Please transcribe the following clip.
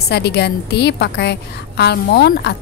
Bisa diganti pakai almond.